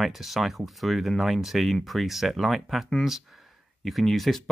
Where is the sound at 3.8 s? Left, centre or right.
Centre.